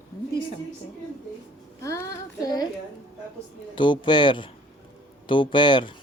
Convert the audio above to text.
Hindi 10. Ah, okay. Two pair. Two pair.